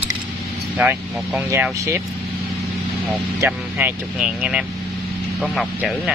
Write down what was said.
Rồi, một con dao ship 120.000 nha anh em. Có mọc chữ nè.